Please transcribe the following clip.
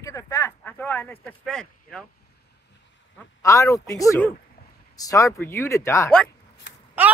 Get there fast. After all, I'm his best friend, you know? I don't think so. Who are you? It's time for you to die. What?